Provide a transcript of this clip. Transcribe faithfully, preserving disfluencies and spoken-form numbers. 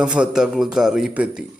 ഗുണഭോക്താക്കൾക്ക് അറിയിപ്പെത്തി.